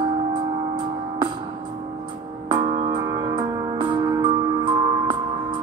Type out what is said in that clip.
(no speech)